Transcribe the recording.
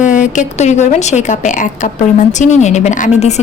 Cake তৈরি করবেন সেই কাপে 1 কাপ পরিমাণ চিনি নিয়ে নেবেন। আমি দিছি।